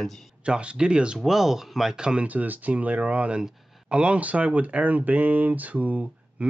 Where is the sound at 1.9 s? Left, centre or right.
Right.